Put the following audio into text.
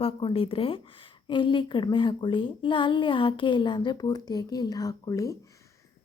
ಹಾಕ್ಕೊಂಡಿದ್ರೆ ಇಲ್ಲಿ ಕಡಿಮೆ ಹಾಕ್ಕೊಳ್ಳಿ, ಇಲ್ಲ ಅಲ್ಲಿ ಹಾಕೇ ಇಲ್ಲ ಅಂದರೆ ಪೂರ್ತಿಯಾಗಿ ಇಲ್ಲಿ ಹಾಕ್ಕೊಳ್ಳಿ.